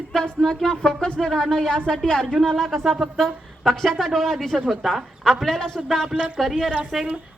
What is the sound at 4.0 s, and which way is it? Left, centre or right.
Music, centre.